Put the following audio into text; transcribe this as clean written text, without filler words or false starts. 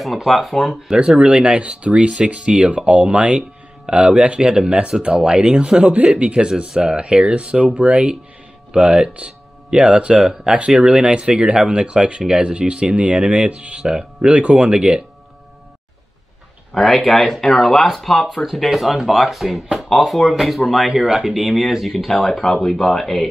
On the platform, there's a really nice 360 of All Might. We actually had to mess with the lighting a little bit because his hair is so bright. But yeah, that's actually a really nice figure to have in the collection, guys. If you've seen the anime, it's just a really cool one to get. Alright guys, and our last pop for today's unboxing. All four of these were My Hero Academia. As you can tell, I probably bought a